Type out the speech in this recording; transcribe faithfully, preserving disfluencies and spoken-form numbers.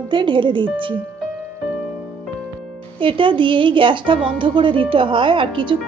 মধ্যে ঢেলে দিচ্ছি। এটা দিয়েই গ্যাসটা বন্ধ করে দিতে হয়। আর কিছু।